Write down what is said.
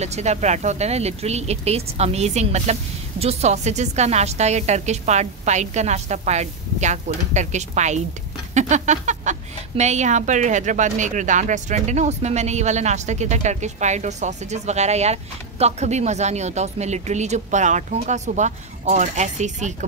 लच्छेदार पराठा होता है ना, literally it taste amazing. मतलब जो सॉसेजेस का नाश्ता या टर्किश पाइड का नाश्ता, पाइड क्या बोलूँ, टर्किश पाइड। मैं यहाँ पर हैदराबाद में एक रिदान रेस्टोरेंट है ना, उसमें मैंने ये वाला नाश्ता किया था, टर्किश पाइड और सॉसेजेस वगैरह। यार कख भी मज़ा नहीं होता उसमें लिटरली, जो पराठों का सुबह और ऐसे सीख।